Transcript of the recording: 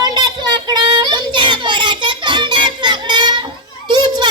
तोंडाच वाकडं. तुमच्या पोराचं तोंडाच वाकडं. तूच.